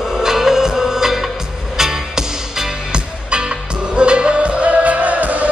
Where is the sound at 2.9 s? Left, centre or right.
Right.